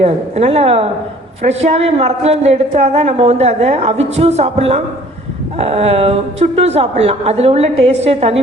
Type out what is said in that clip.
அதனால் ஃப்ரெஷ்ஷாகவே மரத்துலேருந்து எடுத்தால் தான் நம்ம வந்து அதை அவிச்சும் சாப்பிட்லாம், சுட்டும் சாப்பிட்லாம். அதில் உள்ள டேஸ்ட்டே தனி.